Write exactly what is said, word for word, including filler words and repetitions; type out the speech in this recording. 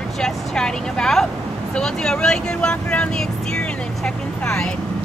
Just chatting about. So we'll do a really good walk around the exterior and then check inside.